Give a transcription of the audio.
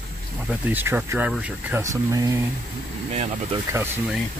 I bet these truck drivers are cussing me. Man, I bet they're cussing me.